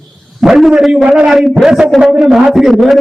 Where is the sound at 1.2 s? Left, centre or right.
Centre.